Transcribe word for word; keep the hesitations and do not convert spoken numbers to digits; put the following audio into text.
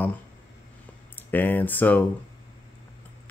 And so